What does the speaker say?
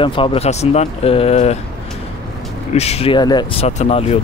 Fabrikasından 3 riyale satın alıyordum.